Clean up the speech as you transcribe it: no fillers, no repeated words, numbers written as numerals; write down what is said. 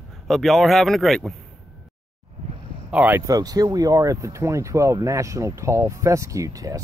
Hope y'all are having a great one. All right, folks, here we are at the 2012 National Tall Fescue Test.